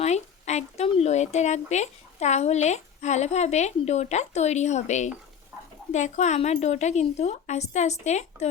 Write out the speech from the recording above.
একদম লোয়েতে রাখবে, তাহলে ভালোভাবে ডোটা তৈরি হবে। দেখো আমার ডোটা কিন্তু আস্তে আস্তে।